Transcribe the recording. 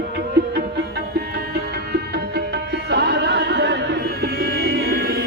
सारा।